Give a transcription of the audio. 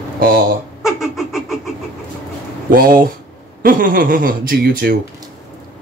Whoa. You two.